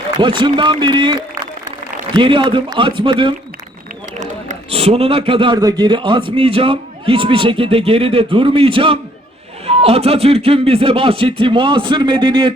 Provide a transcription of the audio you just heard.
Başından beri geri adım atmadım. Sonuna kadar da geri atmayacağım. Hiçbir şekilde geride durmayacağım. Atatürk'ün bize bahşettiği muasır medeniyet.